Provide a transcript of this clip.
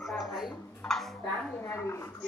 Ta thấy 82.000.